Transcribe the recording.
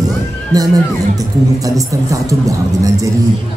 نأمل بأن تكونوا قد استمتعتم بعرضنا الجديد.